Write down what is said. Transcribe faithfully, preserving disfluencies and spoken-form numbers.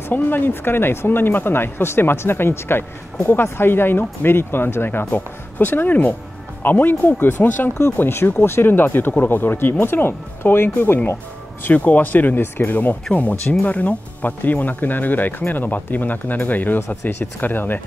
そんなに疲れない、そんなに待たない、そして街中に近い、ここが最大のメリットなんじゃないかなと。そして何よりもアモイン航空、ソンシャン空港に就航してるんだというところが驚き、もちろん桃園空港にも就航はしてるんですけれども、今日はもうジンバルのバッテリーもなくなるぐらい、カメラのバッテリーもなくなるぐらいいろいろ撮影して疲れたので、